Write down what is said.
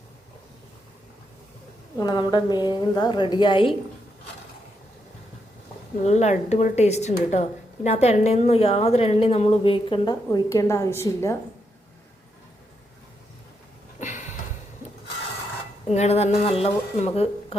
അങ്ങനെ നമ്മുടെ മീൻ എന്താ റെഡിയായി. നല്ല അടിപൊളി ടേസ്റ്റ് ഉണ്ട് കേട്ടോ. ഇതിനകത്ത് എണ്ണയൊന്നും, യാതൊരു എണ്ണയും നമ്മൾ ഒഴിക്കേണ്ട ആവശ്യമില്ല. ഇങ്ങനെ തന്നെ നല്ല നമുക്ക്.